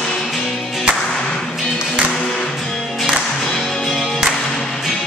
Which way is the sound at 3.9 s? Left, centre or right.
Centre.